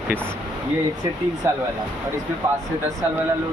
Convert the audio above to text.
Piece. ये 1 से 3 साल वाला और इसमें 5 से 10 साल वाला।